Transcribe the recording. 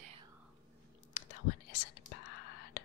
That one isn't bad.